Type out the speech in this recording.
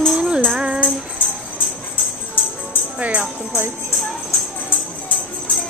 In line. Very awesome place.